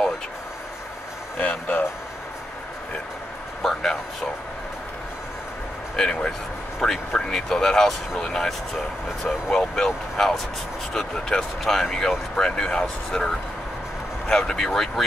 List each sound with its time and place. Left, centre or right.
1.4 s speech: left
3.6 s a sound: centre
5.9 s speech: centre